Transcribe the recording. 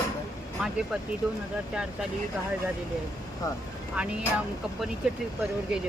माझे पती 2004 साली गहाळ झालेले आहेत आणि कंपनीच्या ट्रिपवर गेले.